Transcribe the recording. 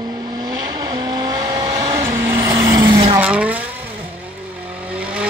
(no speech)